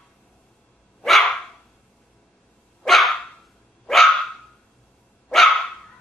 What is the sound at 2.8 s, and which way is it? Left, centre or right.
Dog, centre.